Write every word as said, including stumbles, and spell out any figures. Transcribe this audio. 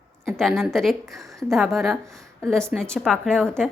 त्यानंतर एक दहा बारा लसणाच्या पाकळ्या होत्या.